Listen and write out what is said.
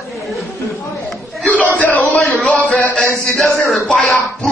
You don't tell a woman you love her and she doesn't require proof.